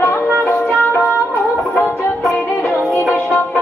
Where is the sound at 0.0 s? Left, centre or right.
Left.